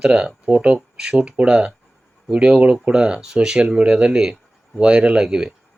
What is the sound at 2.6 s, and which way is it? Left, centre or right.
Speech, right.